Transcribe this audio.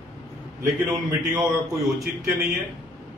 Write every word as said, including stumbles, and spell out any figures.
लेकिन उन मीटिंगों का कोई औचित्य नहीं है।